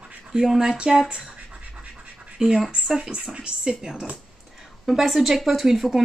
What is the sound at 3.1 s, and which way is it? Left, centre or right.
Speech, right.